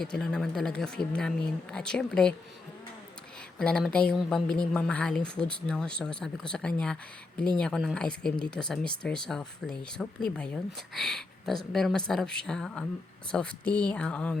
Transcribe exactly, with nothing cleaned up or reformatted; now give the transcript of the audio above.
Ito lang naman talaga fib namin. At syempre, wala naman tayong pambiling mamahaling foods, no? So, sabi ko sa kanya, bili niya ako ng ice cream dito sa Mister Softly. Softly ba yun? Pero masarap siya. Um, softy. Oo.